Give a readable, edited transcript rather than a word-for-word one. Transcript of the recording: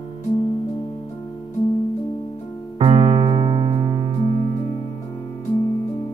(no speech)